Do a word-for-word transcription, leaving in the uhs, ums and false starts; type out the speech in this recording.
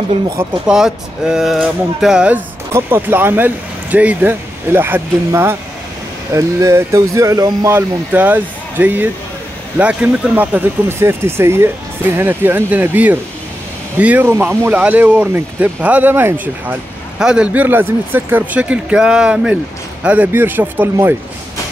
بالمخططات آه، ممتاز، خطة العمل جيدة إلى حد ما، توزيع العمال ممتاز جيد، لكن مثل ما قلت لكم ال safety سيء. هنا في عندنا بير بير ومعمول عليه warning tape، هذا ما يمشي الحال. هذا البير لازم يتسكر بشكل كامل، هذا بير شفط المي.